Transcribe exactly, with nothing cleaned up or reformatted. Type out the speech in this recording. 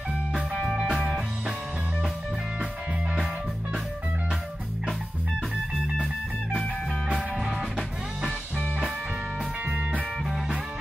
(no speech)